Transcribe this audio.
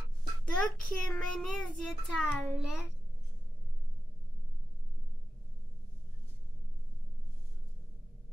Dökmeniz yeterli.